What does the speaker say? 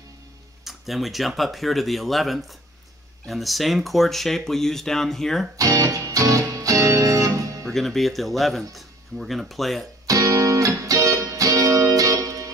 Then we jump up here to the 11th, and the same chord shape we used down here, we're going to be at the 11th, and we're going to play it.